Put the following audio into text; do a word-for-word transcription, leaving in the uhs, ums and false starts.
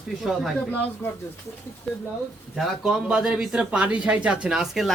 সহ থাকবে। Blouse gorgeous, প্রত্যেকটা ব্লাউজ। যারা কম বাজারের ভিতরে পাটি শাড়ি চাচ্ছেন, আজকে।